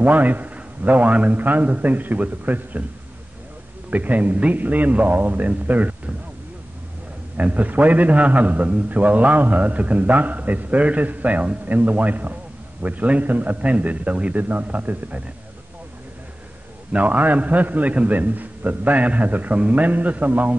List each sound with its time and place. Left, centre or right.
0.0 s a man's voice: right
3.9 s a man's voice: right
7.3 s a man's voice: right
16.9 s a man's voice: right